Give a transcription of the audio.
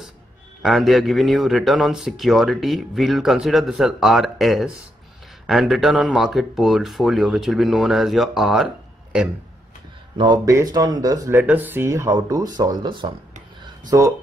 And they are giving you return on security. We'll consider this as RS, and return on market portfolio, which will be known as your RM. Now based on this, let us see how to solve the sum. So